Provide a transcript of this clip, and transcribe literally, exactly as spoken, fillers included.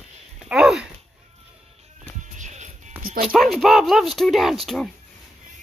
Oh. SpongeBob. SpongeBob loves to dance too.